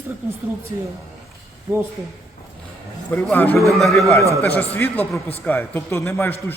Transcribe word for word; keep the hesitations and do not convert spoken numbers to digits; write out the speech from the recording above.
Конструкція просто. Перевага, що не нагрівається. Те, що світло пропускає, тобто немає штучного.